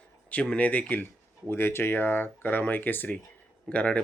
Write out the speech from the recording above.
चिमणे देखील उद्याच्या या कऱ्हामाई केसरी गराडे.